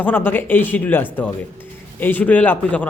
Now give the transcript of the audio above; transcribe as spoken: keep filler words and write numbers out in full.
তখন আপনাকে এই শিডিউলে আসতে হবে। এই শিডিউলে আপনি যখন